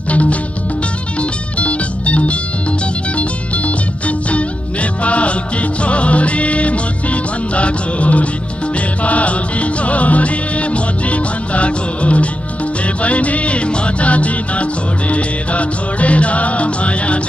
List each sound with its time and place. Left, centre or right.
0.1 s music: left
1.6 s music: left
5.0 s music: left